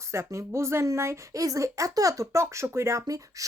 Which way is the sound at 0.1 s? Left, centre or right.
Right.